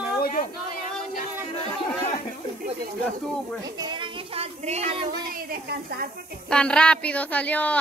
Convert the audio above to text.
Ya estuvo, pues. Es que eran hechos 3 jalones y descansar porque tan rápido salió.